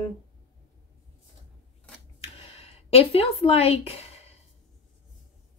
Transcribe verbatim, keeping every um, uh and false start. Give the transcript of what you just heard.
It feels like